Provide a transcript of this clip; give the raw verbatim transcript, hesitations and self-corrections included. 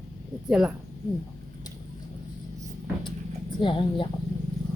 Txias lawm. Txias yom.